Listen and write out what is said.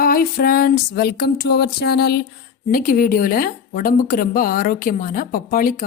Hi friends, welcome to our channel. இன்றைக்கி வீடியோவில் உடம்புக்கு ரொம்ப ஆரோக்கியமான பப்பாளி.